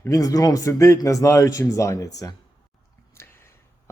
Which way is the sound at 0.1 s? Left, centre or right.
Left.